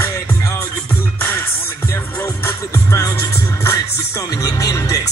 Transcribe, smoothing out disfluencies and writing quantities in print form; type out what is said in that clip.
And all your blueprints. On the death row booklet, we found your two prints, your thumb and your index.